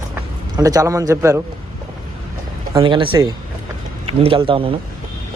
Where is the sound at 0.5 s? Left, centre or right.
Centre.